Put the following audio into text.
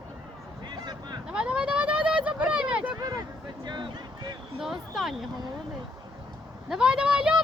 Давай, давай, давай, давай, давай, забирай м'яч. До останнього, молодець. Давай, давай, Льова!